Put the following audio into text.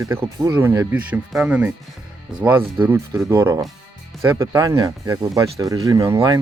Техобслуживання, я більш чим впевнений, з вас здеруть втридорога. Це питання, як ви бачите, в режимі онлайн.